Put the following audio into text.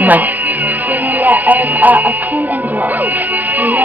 Gonna let a cool and drop.